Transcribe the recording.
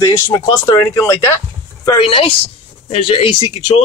The instrument cluster or anything like that. Very nice. There's your AC control.